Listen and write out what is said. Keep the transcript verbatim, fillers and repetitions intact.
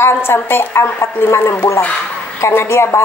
Sampai empat, lima, enam bulan karena dia.